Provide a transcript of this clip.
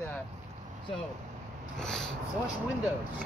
That. So, flush windows.